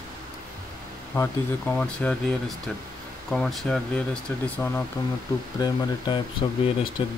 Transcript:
What is a commercial real estate? Commercial real estate is one of two primary types of real estate.